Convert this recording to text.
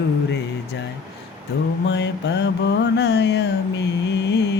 উড়ে যায়, তোমায় পাবো না আমি।